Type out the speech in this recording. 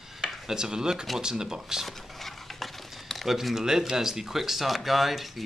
Let's have a look at what's in the box. Opening the lid, there's the quick start guide, the